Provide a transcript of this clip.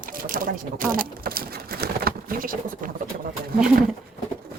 이거 차고 다니시는 거고. 아, 네. 이유식 실리콘 스푼 한번 써보라고 넣어드려요.